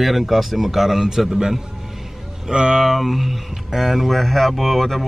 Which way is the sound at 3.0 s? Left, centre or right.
Centre.